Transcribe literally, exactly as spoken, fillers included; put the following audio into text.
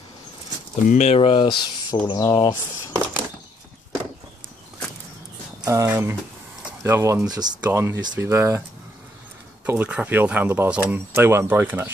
The mirror's fallen off. Um, the other one's just gone, used to be there. Put all the crappy old handlebars on. They weren't broken actually.